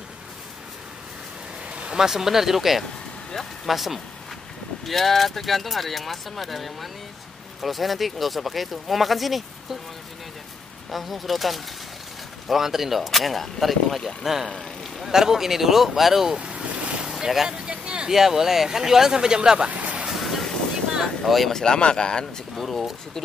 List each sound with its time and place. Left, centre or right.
1.7 s a sound: right
2.0 s speech: centre
10.9 s speech: centre
16.3 s boat: right
17.0 s boat: centre
17.5 s vehicle: right
18.1 s speech: centre
19.7 s music: right
20.1 s vehicle: centre
21.2 s speech: centre
21.5 s speech: centre
22.6 s speech: centre